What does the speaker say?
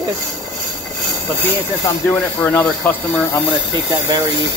But being since I'm doing it for another customer, I'm going to take that variation.